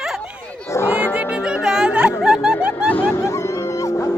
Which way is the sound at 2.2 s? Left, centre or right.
Centre.